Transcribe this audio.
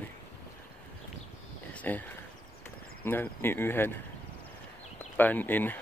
Se näytti yhden bändin.